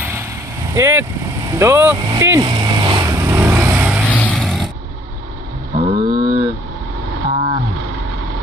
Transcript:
1 2 3।